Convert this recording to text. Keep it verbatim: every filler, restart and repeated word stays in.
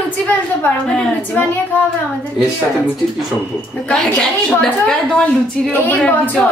লুচি ফেলতে পারো, ওখানে লুচি বানিয়ে খাওয়াবে আমাদের। এর সাথে লুচির কি সম্পর্ক? এই বছর তোমার লুচির উপরে।